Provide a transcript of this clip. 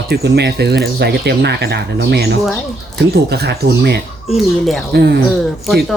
ที่คุณแม่ซื้อเนี่ยสงสัยจะเต็มหน้ากระดาษเลยเนาะแม่เนาะ บวย ถึงถูกกับขาดทุนแม่ อีหลีแล้ว อืม เออ ที่